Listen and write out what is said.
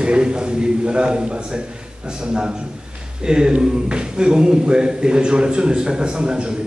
Che parli di equiparare in base a Sant'Angelo. Noi comunque delle agevolazioni rispetto a Sant'Angelo.